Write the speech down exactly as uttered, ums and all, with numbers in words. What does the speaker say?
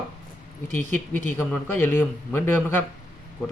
วิธีคิดวิธีคำนวณก็อย่าลืมเหมือนเดิมนะครับ